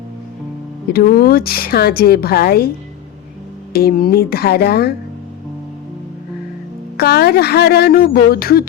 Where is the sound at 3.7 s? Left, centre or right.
Left.